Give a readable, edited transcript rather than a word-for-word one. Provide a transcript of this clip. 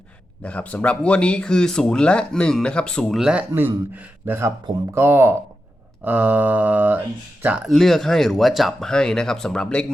นะครับสำหรับงวดนี้คือ 0 และ 1 นะครับ 0 และ 1 นะครับผมก็ จะเลือกให้หรือว่าจับให้นะครับสำหรับเลข